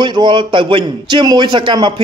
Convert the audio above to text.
ចរាល់ទៅវិញជាមួយសកម្ម។